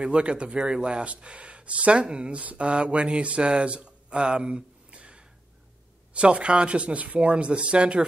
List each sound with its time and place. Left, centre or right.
0.0 s speech: right
1.0 s speech: right